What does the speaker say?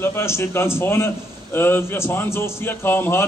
Schlepper steht ganz vorne. Wir fahren so 4 km/h.